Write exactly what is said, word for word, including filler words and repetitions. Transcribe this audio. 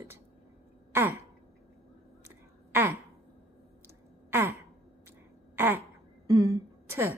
A, A, A, A, N, T.